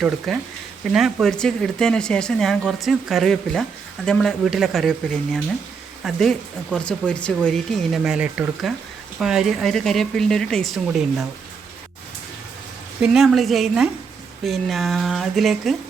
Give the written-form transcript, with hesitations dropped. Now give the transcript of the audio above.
കൊടുക്കുക. പിന്നെ പൊരിച്ച് എടുത്തതിന് ശേഷം ഞാൻ കുറച്ച് കറിവേപ്പില, അത് നമ്മളെ വീട്ടിലെ കറിവേപ്പില തന്നെയാണ്, അത് കുറച്ച് പൊരിച്ച് കോരിയിട്ട് ഇതിന്റെ മേലെ ഇട്ട് കൊടുക്കുക. അപ്പോൾ ആ ഒരു കറിവേപ്പിലിന്റെ ഒരു ടേസ്റ്റും കൂടി ഉണ്ടാവും. പിന്നെ നമ്മൾ ചെയ്യുന്ന പിന്നെ ഇതിലേക്ക്.